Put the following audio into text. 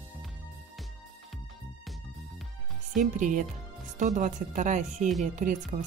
Всем привет! 122 серия турецкого